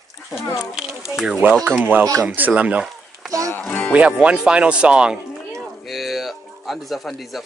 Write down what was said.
You're welcome, welcome. ሰላም ነው. We have one final song. አንድ ዘፈን።